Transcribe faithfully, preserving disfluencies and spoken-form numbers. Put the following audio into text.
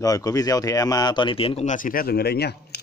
Rồi cuối video thì em Tony Tiến cũng xin phép dừng ở đây nhé.